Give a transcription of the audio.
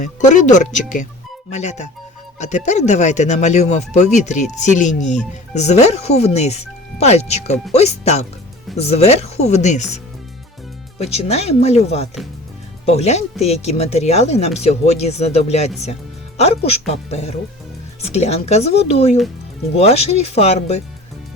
Коридорчики. Малята, а тепер давайте намалюємо в повітрі ці лінії зверху вниз, пальчиком ось так, зверху вниз. Починаємо малювати. Погляньте, які матеріали нам сьогодні знадобляться. Аркуш паперу, склянка з водою, гуашеві фарби.